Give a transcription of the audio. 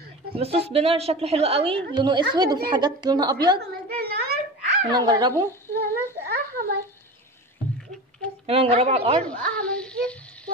بس spinner شكله حلو قوي، لونه أسود وفي حاجات لونها أبيض. يلا نجربه. يلا نجربه على الأرض.